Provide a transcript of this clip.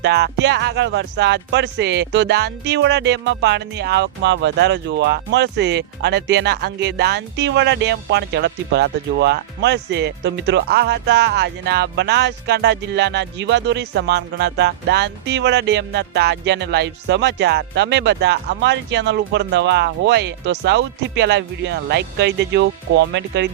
ત્યાં આગળ વરસાદ પડશે તો દાંતીવાડા ડેમમાં પાણીની આવકમાં વધારો જોવા મળશે અને તેના અંગે દાંતીવાડા ડેમ પણ ઝડપથી ભરાતો જોવા મળશે. તો મિત્રો, આ હતા આજના બનાસકાંઠા જિલ્લાના જીવાદોરી સમાન ગણાતા દાંતીવાડા ડેમના તાજા અને લાઈવ સમાચાર. તમે બધા અમારી ચેનલ ઉપર નવા હોય તો સૌથી પહેલા વિડીયોને લાઈક કરી દેજો, કોમેન્ટ કરી.